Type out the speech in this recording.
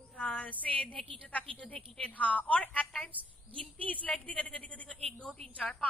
Say dhekite takite dhekite dha, or at times ginti is like diga diga diga diga 1 2 3 4 5.